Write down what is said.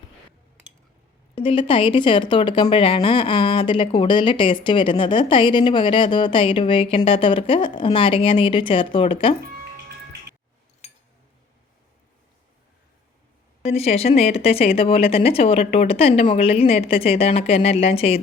ഇതിൽ തൈര് ചേർത്ത് കൊടുക്കുമ്പോഴാണ് അതിൽ കൂടുതൽ ടേസ്റ്റ് വരുന്നത്. തൈരിന് പകരം അത് തൈര് ഉപയോഗിക്കേണ്ടാത്തവർക്ക് നാരങ്ങ നീര് ചേർത്ത് കൊടുക്കാം. അതിനുശേഷം നേരത്തെ ചെയ്ത പോലെ തന്നെ ചോറിട്ട് കൊടുത്ത് അതിന്റെ മുകളിൽ നേരത്തെ ചെയ്ത കണക്ക് തന്നെ എല്ലാം ചെയ്തു.